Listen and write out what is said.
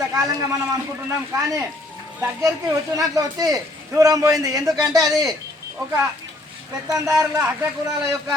కాలంగా మనం అనుకుంటున్నాం. కానీ దగ్గరికి వచ్చినట్లు వచ్చి దూరం పోయింది. ఎందుకంటే అది ఒక పెత్తందారుల అగ్రకులాల యొక్క.